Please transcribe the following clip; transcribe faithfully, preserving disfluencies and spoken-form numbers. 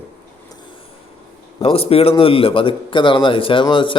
നമുക്ക് സ്പീഡൊന്നും ഇല്ല, പതുക്കെ നടന്നാൽ. ക്ഷമ വെച്ചാൽ.